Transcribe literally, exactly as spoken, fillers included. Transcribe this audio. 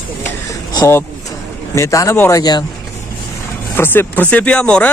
Xo'p, metani bor ekan. Pritsep, pritsepi ham bor, a?